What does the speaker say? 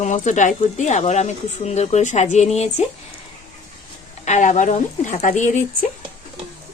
সমস্ত dry fruit দিয়ে আবার আমি খুব সুন্দর করে সাজিয়ে নিয়েছি। আর আবারও আমি ঢাকা দিয়ে দিচ্ছি।